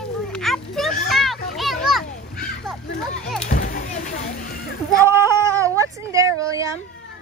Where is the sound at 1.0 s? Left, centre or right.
Centre.